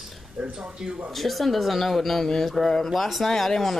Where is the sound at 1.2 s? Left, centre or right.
Centre.